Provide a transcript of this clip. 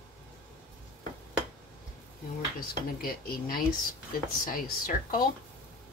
And we're just going to get a nice good sized circle.